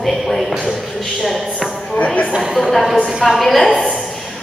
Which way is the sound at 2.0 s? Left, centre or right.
Left.